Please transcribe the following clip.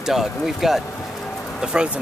Dog, and we've got the frozen